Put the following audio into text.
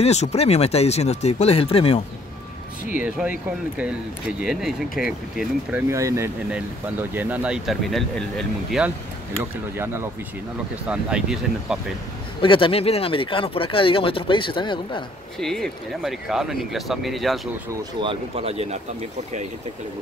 Tiene su premio, me está diciendo usted. ¿Cuál es el premio? Sí, eso ahí con el que llene, dicen que tiene un premio ahí cuando llenan ahí termina el mundial, es lo que lo llevan a la oficina, lo que están, ahí dicen el papel. Oiga, también vienen americanos por acá, digamos, de otros países también a comprar. Sí, viene americano, en inglés también y llevan su álbum para llenar también, porque hay gente que le gusta.